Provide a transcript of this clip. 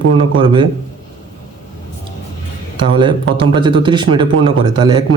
পূর্ণ করবে, তাহলে প্রথমটা যেহেতু 30 মিনিটে পূর্ণ করে, তাহলে 1 মিনিট।